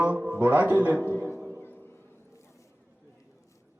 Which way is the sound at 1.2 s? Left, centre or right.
Right.